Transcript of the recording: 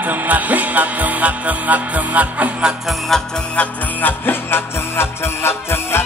งัดงัดงัดงัดงัดงัดงัดงัดงัดงัดงัดงัดงัด